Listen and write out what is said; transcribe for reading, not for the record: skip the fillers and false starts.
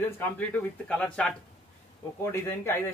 Designs complete with colour chart. ఒక్కో design కి 5.